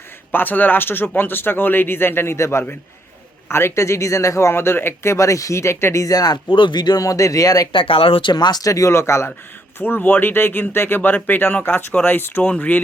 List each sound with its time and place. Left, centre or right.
0.3 s speech: left
5.1 s speech: left
7.0 s speech: left
8.3 s speech: left
8.7 s speech: left; by 12.8 s centre